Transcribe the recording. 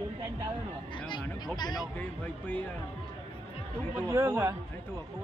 យើងចាញ់ទៅនោះ ហ្នឹងអាហ្នឹងគ្រប់ចំណុះគេ22 ទូយើងហ៎ ហើយទូ។